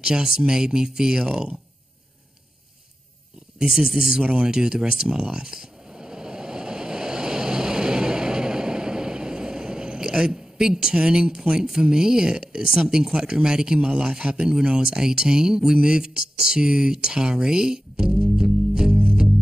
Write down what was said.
Just made me feel this is what I want to do with the rest of my life. A big turning point for me, something quite dramatic in my life happened when I was 18. We moved to Taree.